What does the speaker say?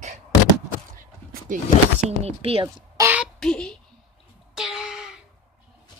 After you see me build epic.